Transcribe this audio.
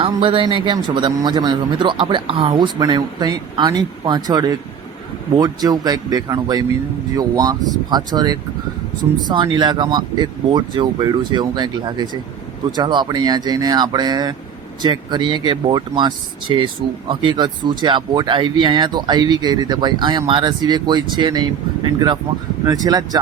આમ બધાને કેમ છો? બધા મજામાં છો? મિત્રો, આપણે આ હાઉસ બનાવ્યું તો અહીં આની પાછળ એક બોટ જેવું કંઈક દેખાણું ભાઈ. જો વાં પાછળ એક સુમસાન ઇલાકામાં એક બોટ જેવું પડ્યું છે એવું કંઈક લાગે છે. તો ચાલો, આપણે અહીંયા જઈને આપણે ચેક કરીએ કે બોટમાં છે શું, હકીકત શું છે. આ બોટ આવી અહીંયા તો આવી કઈ રીતે ભાઈ? અહીંયા મારા સિવાય કોઈ છે નહીં માઇનક્રાફ્ટમાં. અને છેલ્લા